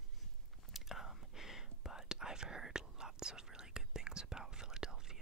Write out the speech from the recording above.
But I've heard lots of really good things about Philadelphia.